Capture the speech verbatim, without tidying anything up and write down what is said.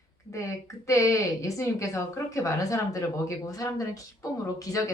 근데 그때 예수님께서 그렇게 많은 사람들을 먹이고 사람들은 기쁨으로 기적의